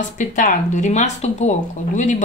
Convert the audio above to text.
Aspettando, rimasto poco, due di.